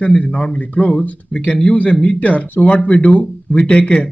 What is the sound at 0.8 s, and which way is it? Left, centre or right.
Speech, left.